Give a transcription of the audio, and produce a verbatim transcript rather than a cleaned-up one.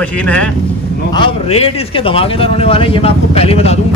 Machine है। अब rate इसके धमाकेदार होने वाले हैं, ये मैं आपको पहले बता दूं।